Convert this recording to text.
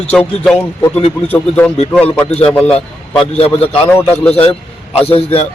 चौकीत जाऊन, कोतवाली पोलीस चौकीत जाऊन भेटून आलो पाटील साहेबांना. पाटील साहेबांच्या कानावर टाकलं, साहेब, अशा त्या.